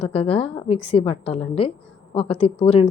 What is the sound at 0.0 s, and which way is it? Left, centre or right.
A woman's voice, left.